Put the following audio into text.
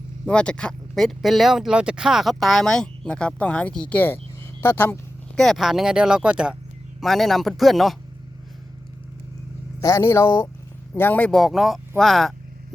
ไม่ว่าจะเป็นแล้วเราจะฆ่าเขาตายไหมนะครับ ต้องหาวิธีแก้ ถ้าทำแก้ผ่านยังไงเดี๋ยวเราก็จะมาแนะนำเพื่อนๆเนาะ แต่อันนี้เรายังไม่บอกเนาะว่า